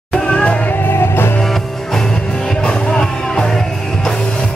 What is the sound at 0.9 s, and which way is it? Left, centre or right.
Music, left.